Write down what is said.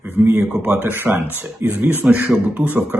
Вміє копати шанці. І звісно, що Бутусов.